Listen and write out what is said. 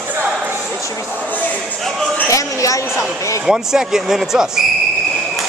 It should be. Cameron, you gotta do something big. 1 second, and then it's us.